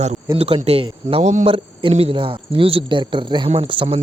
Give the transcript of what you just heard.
ఎందుకంటే November 8న music director Rahman కు సంబంధించి.